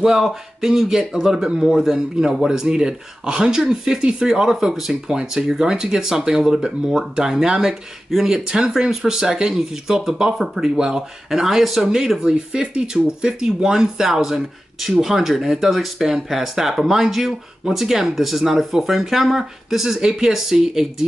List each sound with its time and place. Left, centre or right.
0.0 s speech: centre
8.5 s speech: right